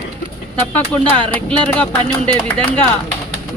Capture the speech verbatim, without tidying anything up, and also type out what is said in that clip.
తప్పకుండా రెగ్యులర్గా పని ఉండే విధంగా.